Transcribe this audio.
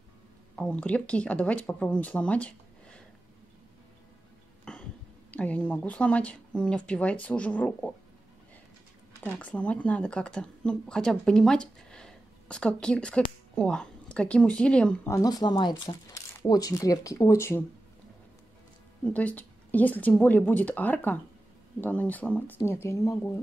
А он крепкий. А давайте попробуем сломать. А я не могу сломать. У меня впивается уже в руку. Так, сломать надо как-то. Ну, хотя бы понимать, с каким усилием оно сломается. Очень крепкий, очень. Ну, то есть, если тем более будет арка, то оно не сломается. Нет, я не могу.